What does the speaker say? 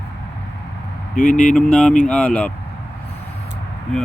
Yung iniinom naming alak.